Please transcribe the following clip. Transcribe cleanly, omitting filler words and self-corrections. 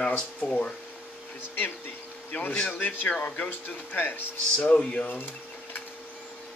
I was 4. It's empty. The only thing that lives here are ghosts of the past. So young.